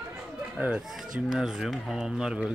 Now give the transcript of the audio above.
Evet, gimnazyum, hamamlar bölgesi.